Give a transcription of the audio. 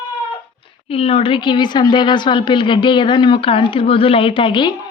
ಇಲ್ಲಿ ನೋಡ್ರಿ, ಕಿವಿ ಸಂದ್ಯಾಗ ಸ್ವಲ್ಪ ಇಲ್ಲಿ ಗಡ್ಡೆ ಆಗ್ಯದ, ನಿಮಗೆ ಕಾಣ್ತಿರ್ಬೋದು ಲೈಟಾಗಿ.